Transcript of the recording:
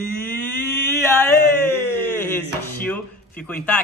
E aê! Resistiu, ficou intacto.